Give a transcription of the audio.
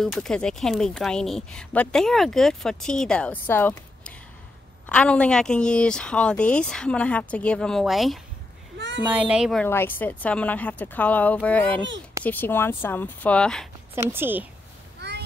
Because it can be grainy, but they are good for tea though. So I don't think I can use all these. I'm gonna have to give them away. My neighbor likes it, so I'm gonna have to call her over and see if she wants some for some tea.